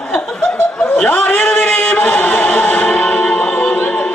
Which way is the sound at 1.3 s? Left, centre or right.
Left.